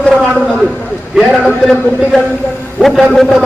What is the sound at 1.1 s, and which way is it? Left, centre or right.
A man's voice, centre.